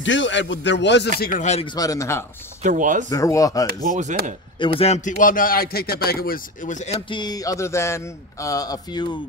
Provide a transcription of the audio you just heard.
There was a secret hiding spot in the house. There was? There was. What was in it? It was empty. Well, no, I take that back. It was empty other than a few